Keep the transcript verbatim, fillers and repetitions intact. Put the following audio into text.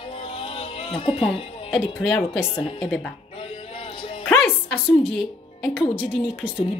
Nyankopɔn de prayer request no ɛbɛba. Christ asomdwie nka wo gyidi ne Kristoni.